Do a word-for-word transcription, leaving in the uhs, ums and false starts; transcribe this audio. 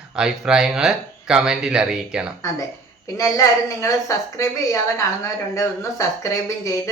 അഭിപ്രായങ്ങൾ കമന്റിൽ അറിയിക്കണം. അതെ, പിന്നെ എല്ലാവരും നിങ്ങൾ സബ്സ്ക്രൈബ് ചെയ്യാതെ കാണുന്നവരുണ്ട്, ഒന്ന് സബ്സ്ക്രൈബും ചെയ്ത്.